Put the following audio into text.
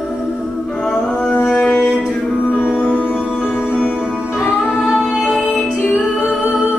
I do. I do.